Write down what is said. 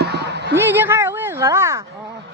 你已经开始喂鹅了？啊。